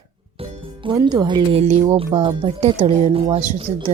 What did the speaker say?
ಒಂದು ಹಳ್ಳಿಯಲ್ಲಿ ಒಬ್ಬ ಬಟ್ಟೆ ತೊಳೆಯುವವನು ವಾಸಿಸುತ್ತಿದ್ದನು.